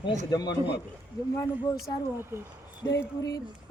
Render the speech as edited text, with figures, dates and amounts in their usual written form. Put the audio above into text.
શું જમવાનું શું આપે? જમવાનું બહુ સારું આપે, દહીંપુરી.